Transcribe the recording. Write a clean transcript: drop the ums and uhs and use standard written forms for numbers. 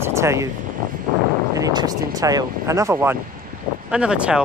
To tell you an interesting tale, another one, another tale.